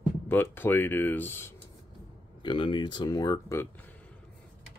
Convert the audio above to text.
Butt plate is gonna need some work, but